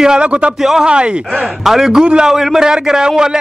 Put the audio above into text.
Hada ku tabti ohay Ali Guudlaawe ilmo reer gareen wale.